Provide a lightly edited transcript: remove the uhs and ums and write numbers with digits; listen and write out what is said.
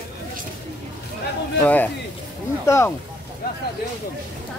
Olha. Então. Graças a Deus, homem.